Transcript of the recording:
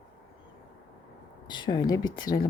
Şöyle bitirelim.